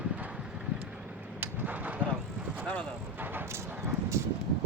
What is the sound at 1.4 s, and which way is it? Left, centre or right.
Vehicle, right.